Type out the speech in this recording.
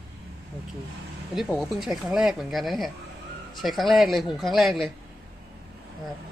โอเคอันนี้ผมก็เพิ่งใช้ครั้งแรกเหมือนกันนะเนี่ย ใช้ครั้งแรกเลยหุงครั้งแรกเลย